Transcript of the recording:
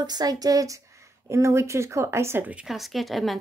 Excited in the witch's coat. I said witch casket, I meant.